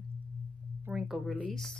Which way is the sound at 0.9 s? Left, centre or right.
Centre.